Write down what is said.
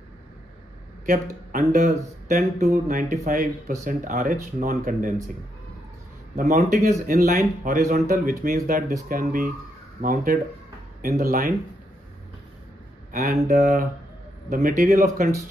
Kept under 10 to 95% RH, non-condensing. The mounting is inline horizontal, which means that this can be mounted in the line, and the material of